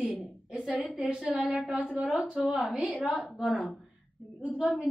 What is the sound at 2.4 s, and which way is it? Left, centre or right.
Speech, centre.